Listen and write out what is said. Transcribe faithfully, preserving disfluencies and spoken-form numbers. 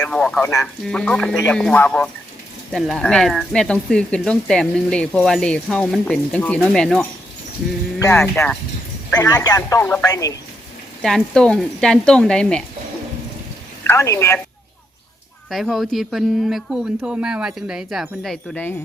บอกเขานะมันก็เป็นแต่อยากหัวบ่ จันละแม่แม่ต้องซื้อขึ้นลงแต้มหนึ่งเลขเพราะว่าเลขเฮามันเป็นจังซี่เนาะแม่เนาะอืม จ้าจ้าไปหาอาจารย์โต้งก็ไปนี่ จานโต้งจานโต้งได้แม่ เอานี่แม่ สายพออุทิศเพิ่นแม่ครู่เพิ่นโทรมาว่าจังใดจ้ะเพิ่นได้ตัวใดให้